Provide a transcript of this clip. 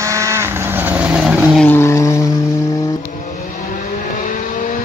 (no speech)